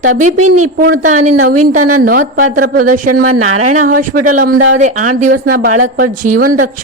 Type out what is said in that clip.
તબીબી નિપુણતા અને નવીનતાના નોંધપાત્ર પ્રદર્શનમાં નારાયણા હોસ્પિટલ, અમદાવાદે 8 દિવસના બાળક પર જીવન રક્ષક.